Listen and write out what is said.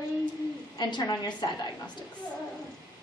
And turn on your stat diagnostics.